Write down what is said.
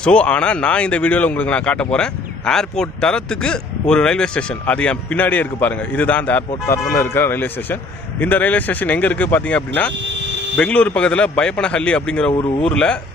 So ஆனால் நான் இந்த வீடியோவில் உங்களுக்கு நான் காட்ட போகிறேன் ஏர்போர்ட் தரத்துக்கு ஒரு ரயில்வே ஸ்டேஷன். அது என் பின்னாடியே இருக்குது பாருங்கள். இதுதான் அந்த ஏர்போர்ட் தரத்தில் இருக்கிற ரயில்வே ஸ்டேஷன். இந்த ரயில்வே ஸ்டேஷன் எங்கே இருக்குது பார்த்தீங்க அப்படின்னா பெங்களூர் பக்கத்தில் பையப்பனஹள்ளி அப்படிங்கிற ஒரு ஊரில்.